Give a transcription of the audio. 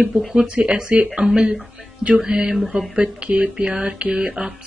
बहुत से ऐसे अमल जो हैं मोहब्बत के, प्यार के, आप।